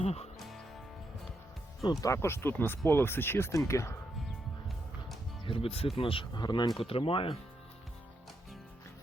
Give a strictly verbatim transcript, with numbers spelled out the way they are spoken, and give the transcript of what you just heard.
Ну, також тут у нас поле все чистеньке. Гербіцид наш гарненько тримає.